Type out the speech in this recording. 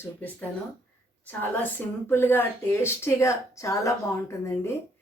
చూపిస్తాను. చాలా సింపుల్గా టేస్టీగా చాలా బాగుంటుందండి.